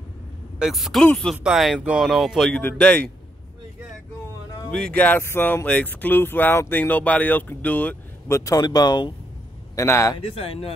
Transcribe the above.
Exclusive things going on for you today. We got going on. We got some exclusive. I don't think nobody else can do it but Tony Bone and I. Man, this ain't nothing.